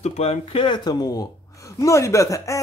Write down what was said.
Приступаем к этому. Но, ребята,